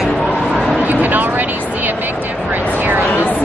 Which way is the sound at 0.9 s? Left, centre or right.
Right.